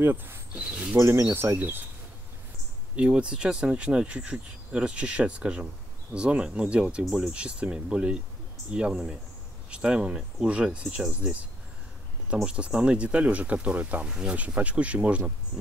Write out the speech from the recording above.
Цвет более-менее сойдет. И вот сейчас я начинаю чуть-чуть расчищать, скажем, зоны, ну, делать их более чистыми, более явными, читаемыми уже сейчас здесь. Потому что основные детали уже, которые там не очень пачкучие, можно.